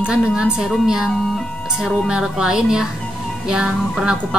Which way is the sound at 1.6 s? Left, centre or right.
Centre.